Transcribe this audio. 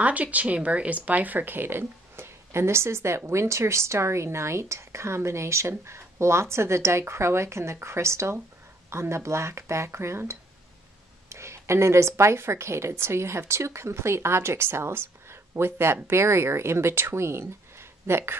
Object chamber is bifurcated, and this is that winter starry night combination. Lots of the dichroic and the crystal on the black background. And it is bifurcated, so you have two complete object cells with that barrier in between that